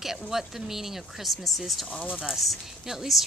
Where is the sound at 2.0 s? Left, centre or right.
Centre.